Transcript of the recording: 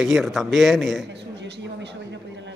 Seguir también. Jesús, yo si llevo a mi sobrino.